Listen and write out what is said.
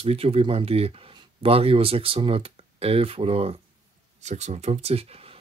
Video, wie man die Vario 611 oder 650.